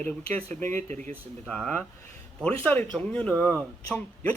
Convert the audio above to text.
여러분께 설명해 드리겠습니다. 보리쌀의 종류는 총